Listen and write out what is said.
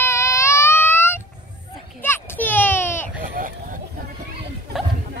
Second.